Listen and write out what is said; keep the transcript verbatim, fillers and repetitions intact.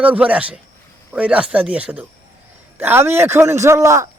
উপরে আসে ওই রাস্তা দিয়ে শুধু। তা আমি এখন ইনশাল্লাহ।